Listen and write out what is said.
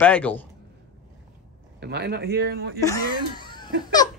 Bagel. Am I not hearing what you're hearing?